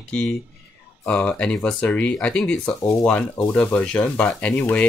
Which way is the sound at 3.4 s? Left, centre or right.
Left.